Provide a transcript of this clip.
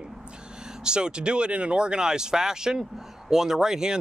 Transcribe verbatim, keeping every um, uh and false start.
So to do it in an organized fashion, on the right-hand